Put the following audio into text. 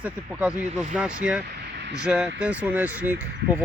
Niestety pokazuje jednoznacznie, że ten słonecznik powoli.